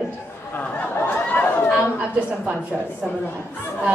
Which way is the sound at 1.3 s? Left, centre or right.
Left.